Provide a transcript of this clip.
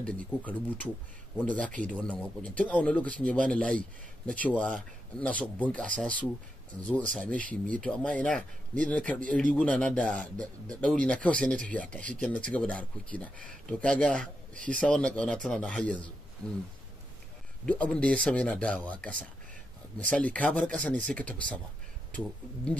Da ni ko ka rubuto wanda za ka yi da wannan waƙoƙin. Tun a wani lokacin ya bani layi na cewa ina so in bunƙasa su, in zo in same shi mu yi. To amma ina, ni da na karɓi 'yan riguna na da ɗauri na kawai sai na tafiya ta, shikenan na ci gaba da harkokina. To kaga shi sa wannan ƙauna tana na har yanzu. Duk abin da ya sama yana dawowa ƙasa. Misali, ka bar ƙasa ne sai ka tafi sama. To.